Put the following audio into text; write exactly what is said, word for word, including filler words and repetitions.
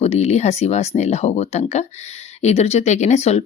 ಕುದೀಲಿ, ಹಸಿ ವಾಸನೆ ಎಲ್ಲ ಹೋಗೋ ತನಕ. ಇದ್ರ ಜೊತೆಗೇ ಸ್ವಲ್ಪ.